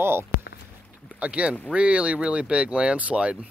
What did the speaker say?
Again, really, really big landslide.